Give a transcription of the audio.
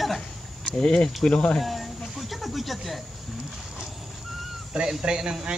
អេគួយនោះហើយ គួយចិត្តគួយចិត្តចេះ ត្រែត្រែនឹង។